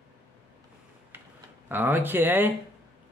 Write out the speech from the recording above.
Okay.